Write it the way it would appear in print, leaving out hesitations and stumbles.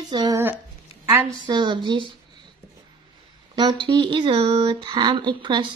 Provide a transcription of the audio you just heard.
The answer of this. Now 3 is a time expression.